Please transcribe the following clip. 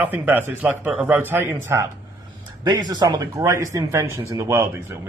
Nothing better. It's like a rotating tap. These are some of the greatest inventions in the world, these little